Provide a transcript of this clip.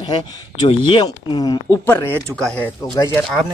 है जो ये ऊपर रह चुका है। तो गाइस यार आपने।